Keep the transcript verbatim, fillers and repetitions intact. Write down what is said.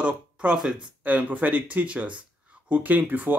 Of prophets and prophetic teachers who came before.